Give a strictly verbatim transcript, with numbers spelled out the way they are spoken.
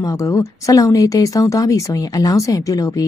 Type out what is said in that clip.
ပေါ်ကို စလုံနေသေးဆုံးသွားပြီဆိုရင် အလောင်းစင်ပြုလုပ်ပြီး